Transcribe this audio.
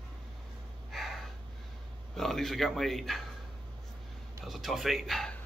Well, at least I got my 8. That was a tough 8.